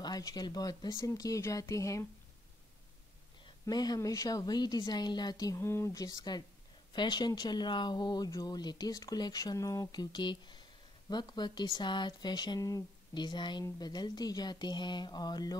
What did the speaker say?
आजकल बहुत पसंद किए जाते हैं। मैं हमेशा वही डिज़ाइन लाती हूँ जिसका फैशन चल रहा हो, जो लेटेस्ट कलेक्शन हो, क्योंकि वक्त वक्त के साथ फैशन डिज़ाइन बदलते जाते हैं और लोग।